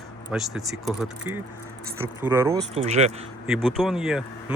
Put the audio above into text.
Бачите, ці коготки, структура росту, вже і бутон є.